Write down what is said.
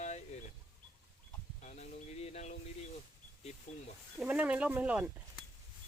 เออ เอานั่งลงดีๆนั่งลงดีๆโอ้ติดพุงบ่ อย่ามานั่งในร่มไม่ร้อน